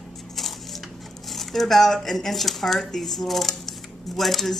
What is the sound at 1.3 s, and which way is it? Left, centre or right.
Speech, centre.